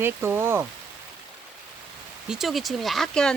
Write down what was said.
또 이쪽이 지금 약간.